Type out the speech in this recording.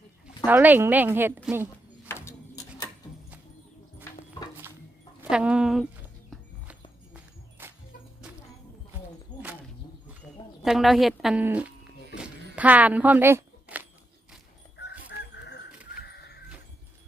เราเร่งเร่งเฮ็ดนี่ ทั้ง เราเฮ็ดอัน ทานพร้อมเด้